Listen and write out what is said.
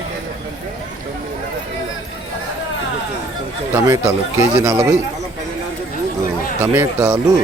టమాటాలు కేజీ 40. టమాటాలు.